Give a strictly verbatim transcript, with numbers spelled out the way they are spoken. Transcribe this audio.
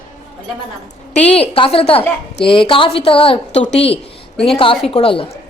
Tea coffee ತ ಏ coffee ತಗೋ, ಟೀ. ನಿಂಗೆ ಕಾಫಿ ಕೊಡಲ್ಲ.